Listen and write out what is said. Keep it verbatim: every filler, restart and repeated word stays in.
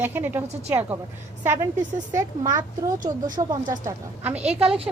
দেখেন, এটা হচ্ছে chair cover, seven পিসের সেট, মাত্র চোদ্দোশো পঞ্চাশ টাকা। আমি এই কালেকশন।